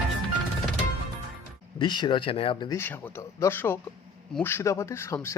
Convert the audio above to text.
বিশ্বের রচনায় আপনাদের স্বাগত। দর্শক, মুর্শিদাবাদের।